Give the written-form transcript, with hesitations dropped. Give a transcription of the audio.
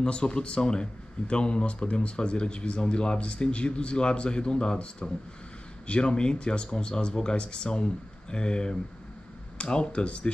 Na sua produção, né? Então nós podemos fazer a divisão de lábios estendidos e lábios arredondados. Então, geralmente as vogais que são altas,